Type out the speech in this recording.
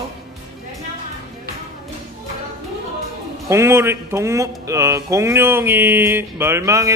공룡이 멸망했.